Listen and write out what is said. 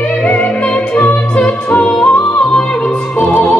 The times the tyrants fall.